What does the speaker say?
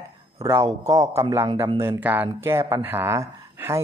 เราก็กำลังดำเนินการแก้ปัญหาให้